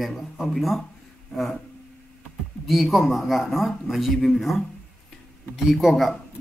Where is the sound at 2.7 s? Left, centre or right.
Centre.